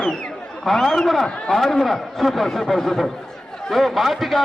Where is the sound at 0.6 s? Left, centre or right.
Centre.